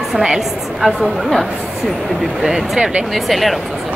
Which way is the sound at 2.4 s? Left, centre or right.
Centre.